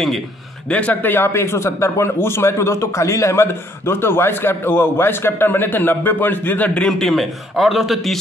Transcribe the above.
देख सकते हैं यहाँ पे 170 पॉइंट। उस मैच में दोस्तों खलील अहमद दोस्तों वाइस कैप्टन बने थे, 90 पॉइंट्स दिए थे ड्रीम टीम में। और दोस्तों।